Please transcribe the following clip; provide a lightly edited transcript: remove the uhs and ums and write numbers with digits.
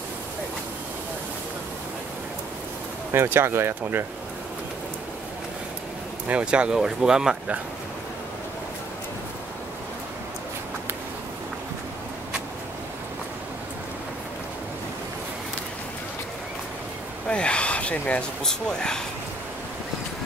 没有价格呀，同志，没有价格我是不敢买的。哎呀，这面是不错呀。